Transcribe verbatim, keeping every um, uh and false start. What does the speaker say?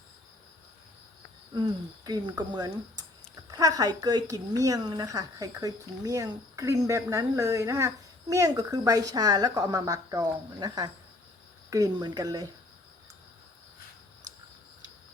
อืมกลิ่นก็เหมือน ถ้าใครเคยกินเมี่ยงนะคะ ใครเคยกินเมี่ยง กลิ่นแบบนั้นเลยนะคะ เมี่ยงก็คือใบชาแล้วก็เอามาหมักดองนะคะ กลิ่นเหมือนกันเลย